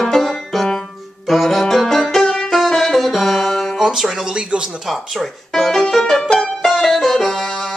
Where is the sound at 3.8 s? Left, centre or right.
Centre.